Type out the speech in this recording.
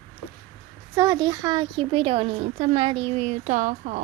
สวัสดีค่ะ คลิปวิดีโอนี้จะมารีวิวจอของ